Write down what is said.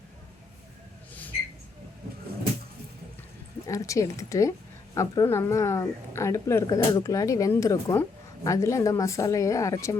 அரைச்சி எடுத்துட்டு அப்புறம் நம்ம அடுப்பில் இருக்கிறது அதுக்குள்ளாடி வெந்திருக்கும். அதில் அந்த மசாலையை அரைச்ச.